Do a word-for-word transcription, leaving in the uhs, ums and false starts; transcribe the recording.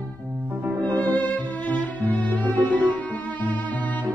(no speech)